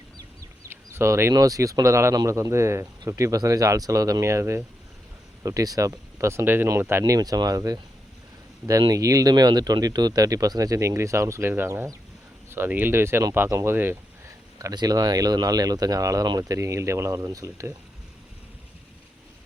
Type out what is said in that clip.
So rain hose use பண்ணுறதுனால நம்மளுக்கு வந்து 50% ஆள் செலவு கம்மியாகுது, 50% நம்மளுக்கு தண்ணி மிச்சமாகுது. தென் ஈல்டுமே வந்து 20 to 30% வந்து இன்க்ரீஸ் ஆகும்னு சொல்லியிருக்காங்க. ஸோ அது ஈல்டு விஷயம் நம்ம பார்க்கும்போது கடைசியில் தான் 70 நாள் 75 நாள் தான் நம்மளுக்கு தெரியும் ஈல்டு எவ்வளோ வருதுன்னு சொல்லிட்டு.